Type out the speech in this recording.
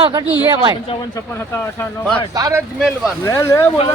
કેટલી છે ભાઈ? 55, 56, 57, 18, 9, 60. તારે જ મેલવાનું. લે લે બોલો.